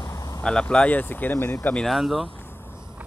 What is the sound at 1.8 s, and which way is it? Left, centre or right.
Speech, centre.